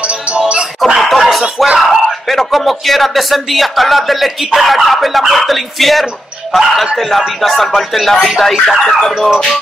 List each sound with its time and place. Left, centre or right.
0.3 s music: right
0.9 s snicker: centre
1.8 s speech: centre